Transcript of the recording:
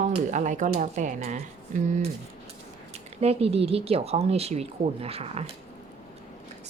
หรืออะไรก็แล้วแต่นะ เลขดีๆที่เกี่ยวข้องในชีวิตคุณนะคะ